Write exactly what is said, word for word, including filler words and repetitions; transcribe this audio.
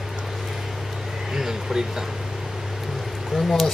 うん、これ入れた。これも。